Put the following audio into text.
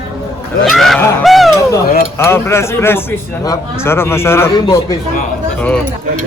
Talaga. Ah, fresh, fresh. Masarap, masarap. Yung bopis. Oo.